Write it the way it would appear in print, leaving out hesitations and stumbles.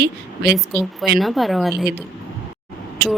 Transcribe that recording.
వేసుకోకపోయినా పర్వాలేదు.